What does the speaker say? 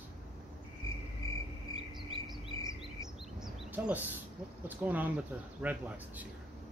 Tell us what's going on with the Redblacks this year.